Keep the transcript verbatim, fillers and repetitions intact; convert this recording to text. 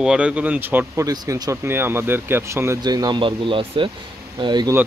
Order করবেন ঝটপট screenshot নিয়ে আমাদের ক্যাপশনের যেই নাম্বারগুলো আছে এগুলো।